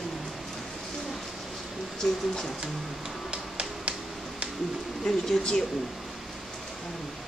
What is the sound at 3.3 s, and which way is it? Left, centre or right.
Tap, right.